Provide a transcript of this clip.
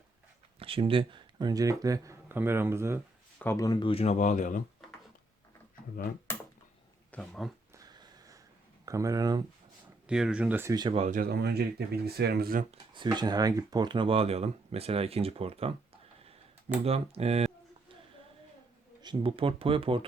Şimdi öncelikle kameramızı kablonun bir ucuna bağlayalım. Şuradan, tamam. Kameranın diğer ucunu da switch'e bağlayacağız ama öncelikle bilgisayarımızı switch'in herhangi bir portuna bağlayalım. Mesela ikinci porta. Burada şimdi bu port PoE portu.